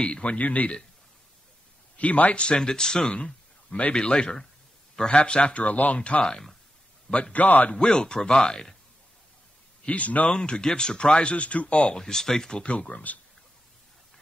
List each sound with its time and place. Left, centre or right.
0.0 s a man's voice: left
2.0 s a man's voice: left
2.3 s a man's voice: left
5.9 s speech: left
7.3 s a man's voice: left
7.7 s speech: centre
9.8 s a man's voice: left
10.3 s speech: left
12.0 s speech: centre
12.6 s a man's voice: left